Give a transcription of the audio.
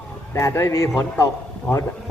แดดไม่มีฝนตก